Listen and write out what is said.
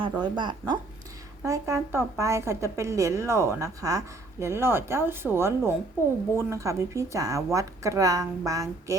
500 บาทเนาะ รายการต่อไปค่ะจะเป็นเหรียญหล่อนะคะ เหรียญหล่อเจ้าสัวหลวงปู่บุญค่ะพี่ๆจ๋าวัดกลางบางแก